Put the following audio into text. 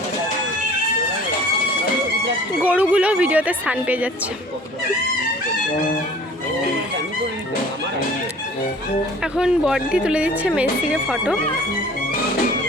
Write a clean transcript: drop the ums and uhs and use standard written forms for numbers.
গরুগুলো ভিডিওতে স্থান পেয়ে যাচ্ছে। এখন বড়দি তুলে দিচ্ছে মেসিকে ফটো।